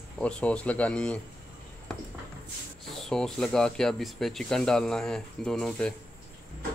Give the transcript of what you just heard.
और सॉस लगानी है। सॉस लगा के अब इस पर चिकन डालना है दोनों पे।